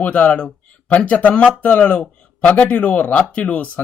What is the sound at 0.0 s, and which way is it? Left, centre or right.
Speech, left.